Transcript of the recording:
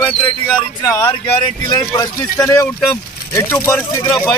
రేవంత్ రెడ్డి గారు ఇచ్చిన 6 గ్యారెంటీలను ప్రశ్నిస్తూనే ఉంటాం. ఎట్టు పరిస్థితిలో.